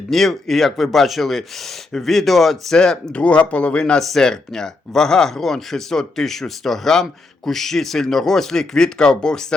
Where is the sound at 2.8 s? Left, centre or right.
Centre.